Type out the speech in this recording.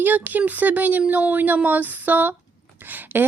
Ya kimse benimle oynamazsa?